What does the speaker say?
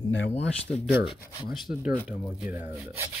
Now watch the dirt. Watch the dirt I'm going to get out of this.